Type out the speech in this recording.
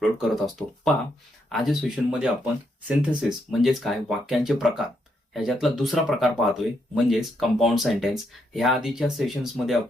Upload करत असतो. पहा, आजच्या सेशनमध्ये आपण सिंथेसिस म्हणजेच काय, वाक्यांचे प्रकार, ह्याच्यातला दुसरा प्रकार पाहतोय, म्हणजेच कंपाऊंड सेंटेन्स. ह्या आधीच्या सेशन्समध्ये आपण